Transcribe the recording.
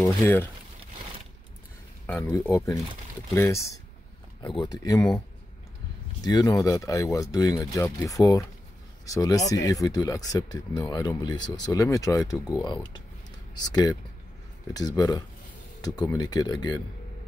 Go here and we open the place. I go to Imou. Do you know that I was doing a job before? So let's see if it will accept it. No, I don't believe so. So let me try to go out. Escape. It is better to communicate again.